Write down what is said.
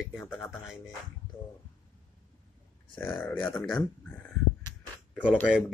Yang tengah-tengah ini tuh saya lihatan kan. Nah, kalau kayak